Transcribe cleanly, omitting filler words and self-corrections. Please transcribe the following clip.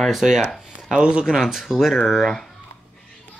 Alright, so yeah, I was looking on Twitter.